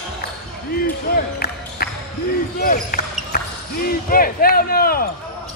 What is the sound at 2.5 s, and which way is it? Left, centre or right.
Speech, left.